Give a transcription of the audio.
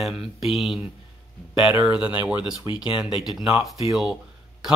Being better than they were this weekend. They did not feel